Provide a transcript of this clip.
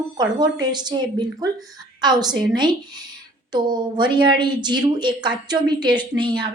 કડવો ટેસ્ટ છે એ બિલકુલ આવશે નહીં. તો વરિયાળી, જીરું એ કાચો બી ટેસ્ટ નહીં આવે.